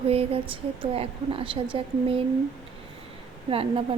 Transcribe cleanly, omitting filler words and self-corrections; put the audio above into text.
হয়ে গেছে। তো এখন আসা যাক মেন রান্না।